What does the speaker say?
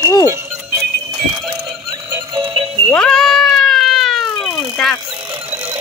Ooh. Wow! Ducks.